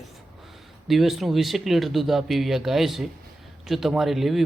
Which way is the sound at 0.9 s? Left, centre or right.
Centre.